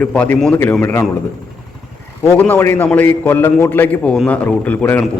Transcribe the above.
ഒരു 13 കിലോമീറ്ററാണുള്ളത്. പോകുന്ന വഴി നമ്മൾ ഈ കൊല്ലങ്കോട്ടിലേക്ക് പോകുന്ന റൂട്ടിൽ കൂടെയാണ്.